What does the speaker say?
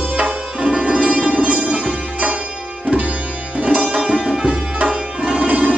(no speech)